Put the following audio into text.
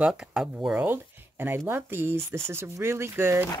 Book of World. And I love these. This is a really good